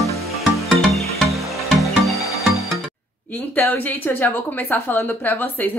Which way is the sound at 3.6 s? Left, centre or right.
Left.